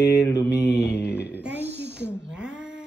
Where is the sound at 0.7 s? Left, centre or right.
Left.